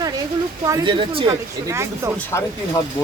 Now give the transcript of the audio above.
আর এগুলো কোয়ালিটিফুল কালেকশন, এটা কিন্তু ফুল 3.5 হাত।